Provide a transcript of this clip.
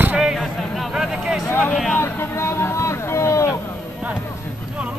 Grande che Bravo Marco, bravo Marco!